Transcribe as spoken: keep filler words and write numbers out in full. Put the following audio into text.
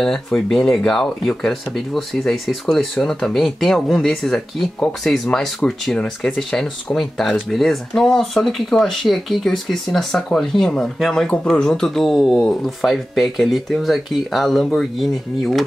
Né? Foi bem legal e eu quero saber de vocês aí, vocês colecionam também? Tem algum desses aqui? Qual que vocês mais curtiram? Não esquece de deixar aí nos comentários, beleza? Nossa, olha o que que eu achei aqui que eu esqueci na sacolinha, mano. Minha mãe comprou junto do, do Five Pack ali. Temos aqui a Lamborghini Miura.